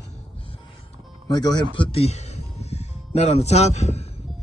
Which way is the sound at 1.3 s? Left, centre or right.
Centre.